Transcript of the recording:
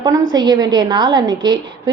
தர்ப்பணம் செய்ய வேண்டிய நாள் அன்னைக்கு.